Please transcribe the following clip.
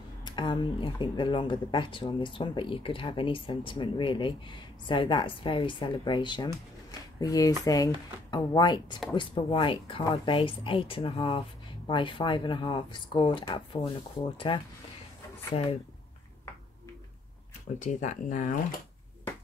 I think the longer the better on this one, but you could have any sentiment really. So that's Fairy Celebration. We're using a white Whisper White card base, 8.5 by 5.5, scored at 4.25. So we'll do that now.